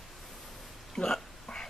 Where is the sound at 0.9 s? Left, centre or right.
Left.